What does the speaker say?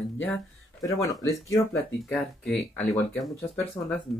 Ya. Pero bueno, les quiero platicar que, al igual que a muchas personas,